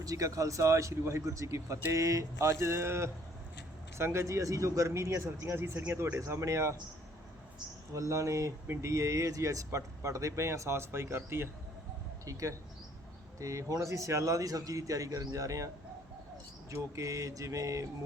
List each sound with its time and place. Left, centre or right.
0.0 s a man's voice: right
7.9 s a man's voice: right
12.2 s speech: right
16.7 s speech: right